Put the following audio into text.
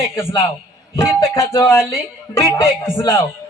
लाव, हित खजवाली बीटेक्स लाव.